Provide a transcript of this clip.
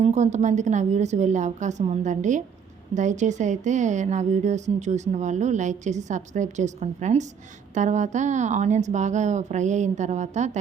ఇంకొంతమందికి నా వీడియోస్ వెళ్ళే అవకాశం ఉందండి. దయచేసి అయితే నా వీడియోస్ని చూసిన వాళ్ళు లైక్ చేసి సబ్స్క్రైబ్ చేసుకోండి ఫ్రెండ్స్. తర్వాత ఆనియన్స్ బాగా ఫ్రై అయిన తర్వాత.